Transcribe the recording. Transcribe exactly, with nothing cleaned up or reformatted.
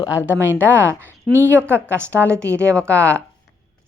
అర్థమైందా? నీ యొక్క కష్టాలు తీరే ఒక.